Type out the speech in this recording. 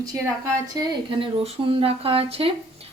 কুচিয়ে রাখা আছে, এখানে রসুন রাখা আছে।